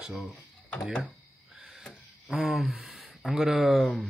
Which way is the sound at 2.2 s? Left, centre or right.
Centre.